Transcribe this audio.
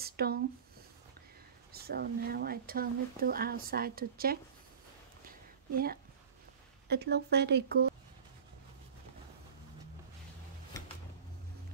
Strong. So now I turn it to outside to check. Yeah, it looks very good.